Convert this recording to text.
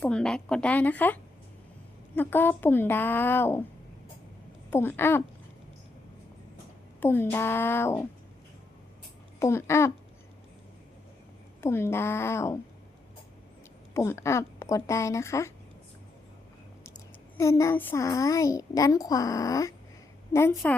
ปุ่ม back กดได้นะคะ แล้วก็ปุ่ม down ปุ่ม up ปุ่ม down ปุ่ม up ปุ่ม down ปุ่ม up กดได้นะคะ เลื่อนด้านซ้าย ด้านขวา ด้านซ้าย